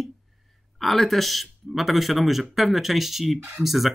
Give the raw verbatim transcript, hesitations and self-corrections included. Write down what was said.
ale też ma taką świadomość, że pewne części Mises.